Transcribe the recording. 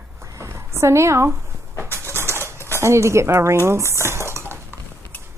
So now I need to get my rings.